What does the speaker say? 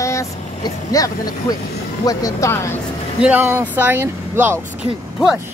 Ass is never gonna quit with them things. You know what I'm saying? Locs keep pushing.